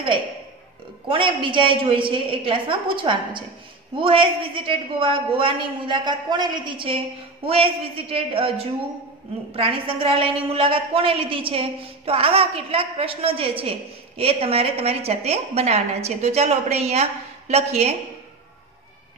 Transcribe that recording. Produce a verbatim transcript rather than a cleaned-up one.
સિવાય કોણે બીજાએ જોઈ છે એ ક્લાસમાં પૂછવાનું છે. Who has visited Goa? ગોવાની મુલાકાત કોણે લીધી છે? Who has visited zoo? પ્રાણી સંગ્રહાલયની મુલાકાત કોણે લીધી છે? તો આવા કેટલાક પ્રશ્નો જે છે એ તમારે તમારી જાતે બનાવવાના છે. તો ચાલો આપણે અહીંયા લખીએ.